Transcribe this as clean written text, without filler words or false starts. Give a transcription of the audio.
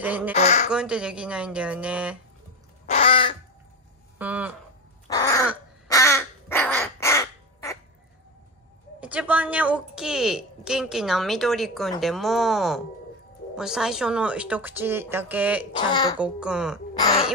然ね、ごっくんってできないんだよね。うん。一番ね、大きい元気なみどりくんでも、もう最初の一口だけちゃんとごっくん。で、